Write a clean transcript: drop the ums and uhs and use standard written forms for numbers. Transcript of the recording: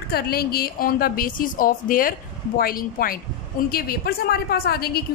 कर लेंगे on the basis of their boiling point. उनके वेपर्स हमारे पास आ जाएंगे।